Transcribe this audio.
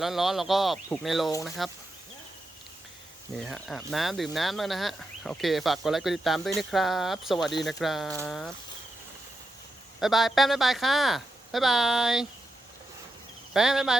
ร้อนๆเราก็ผูกในโรงนะครับ นี่ฮะอาบน้ำดื่มน้ำแล้วนะฮะโอเค ฝากกดไลค์กดติดตามด้วยนะครับ สวัสดีนะครับ บ๊ายบายแป้งบ๊ายบายค่ะบ๊ายบาย แป้งบ๊ายบาย。